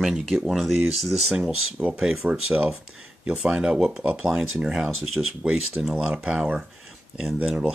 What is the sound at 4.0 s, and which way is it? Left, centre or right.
Speech, right.